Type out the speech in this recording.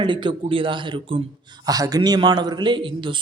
பலனளிக்கக்கூடியதாக இருக்கும். ஆக கண்ணியமானவர்களே, இந்த